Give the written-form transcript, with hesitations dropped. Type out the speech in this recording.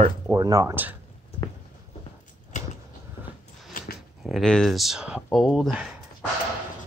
Or not. It is old.